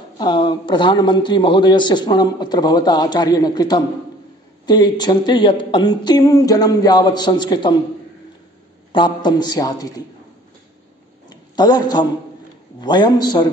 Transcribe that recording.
प्रधानमन्त्री महोदयस्य स्मरणम् अत्र भवता आचार्येण कृतं। ते इच्छन्ति यत् अन्तिम जनं यावत् संस्कृतं प्राप्तं स्यात् इति। तदर्थं वयं सर्वे।